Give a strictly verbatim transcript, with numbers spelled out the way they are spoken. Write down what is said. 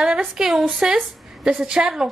Cada vez que uses, desecharlo.